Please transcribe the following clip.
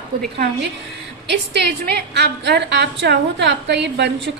आपको दिखाऊंगी। इस स्टेज में आप अगर आप चाहो तो आपका ये बन चुका।